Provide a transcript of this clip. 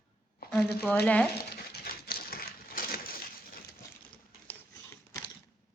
അതുപോലെ.